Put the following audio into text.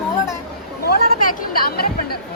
മോളാണ് ബാക്കിലുണ്ട്, അമരപ്പുണ്ട്.